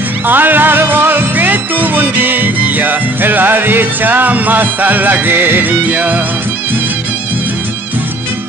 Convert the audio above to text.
Al árbol que tuvo un día la dicha más halagueña.